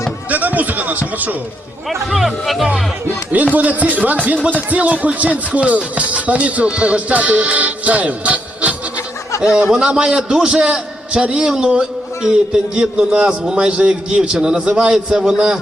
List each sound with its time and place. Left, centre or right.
0.3 s a sound: right
1.9 s speech: centre
3.5 s a man's voice: right; by 15.5 s centre